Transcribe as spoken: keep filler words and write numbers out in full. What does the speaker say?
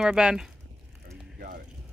We're Ben. You got it.